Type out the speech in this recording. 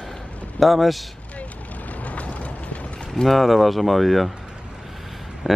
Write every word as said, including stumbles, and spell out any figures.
Dames. Nou, dat was hem alweer.